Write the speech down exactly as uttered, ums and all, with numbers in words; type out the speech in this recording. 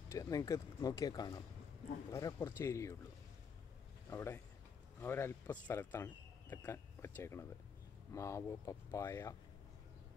നിങ്ങൾക്ക് നോക്കിയാൽ കാണാം, വളരെ കുറച്ച് ഏരിയയുള്ളൂ അവിടെ. ആ ഒരല്പ സ്ഥലത്താണ് ഇതൊക്കെ വച്ചേക്കണത്. മാവ്, പപ്പായ.